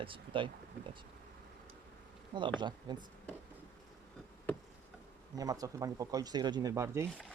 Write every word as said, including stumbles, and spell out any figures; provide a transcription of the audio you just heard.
Tutaj widać. No dobrze, więc nie ma co chyba niepokoić tej rodziny bardziej.